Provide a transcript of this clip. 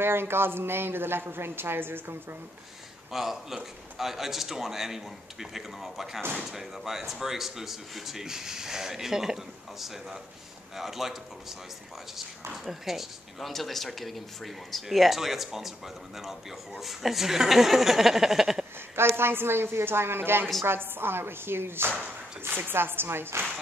Where in God's name did the leopard print trousers come from? Well, look, I just don't want anyone to be picking them up. I can't really tell you that. But it's a very exclusive boutique in London, I'll say that. I'd like to publicise them, but I just can't. Okay. Just, you know. Not until they start giving him free ones. Yeah. Until I get sponsored by them, and then I'll be a whore for it. Guys, thanks a million for your time, and again, No worries. Congrats on a huge success tonight.